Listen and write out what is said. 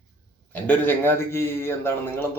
എന്റെ ഒരു ചങ്ങാതിക്ക് എന്താണ് നിങ്ങളെന്തോ.